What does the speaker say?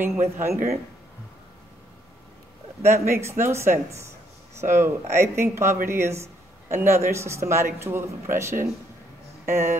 With hunger? That makes no sense. So I think poverty is another systematic tool of oppression, and